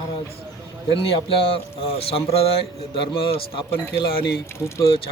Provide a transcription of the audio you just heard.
महाराज यांनी आपल्या संप्रदाय धर्म स्थापन केला आणि खूप छान.